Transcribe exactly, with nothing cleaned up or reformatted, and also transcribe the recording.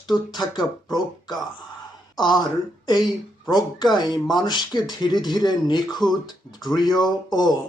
থাকা প্রজ্ঞা। আর এই প্রজ্ঞাই মানুষকে ধীরে ধীরে নিখুঁত, দৃঢ় ও।